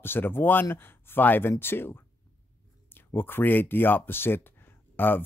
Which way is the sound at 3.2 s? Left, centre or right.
Left.